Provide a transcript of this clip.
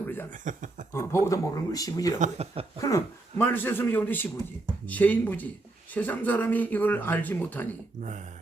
그러잖아요. 보고도 모르는 걸 시부지라고 해요. 그럼 말세숨이 좋은데 시부지, 세인부지. 세상 사람이 이걸 알지 못하니. 네.